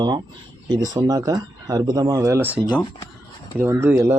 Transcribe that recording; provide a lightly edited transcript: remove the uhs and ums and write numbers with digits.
இது சொன்னாக்கா அற்புதமாக வேலை செய்யும். இது வந்து எல்லா.